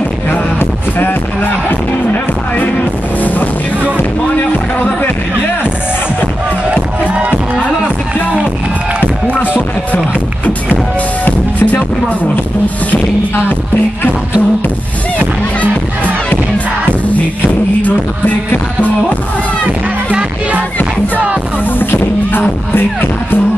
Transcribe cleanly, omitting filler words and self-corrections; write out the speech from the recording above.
E vai! Mirko e Monia pagano da bere, yes! Allora sentiamo un assoletto. Sentiamo prima la voce. Chi ha peccato e chi non ha peccato. Chi ha peccato.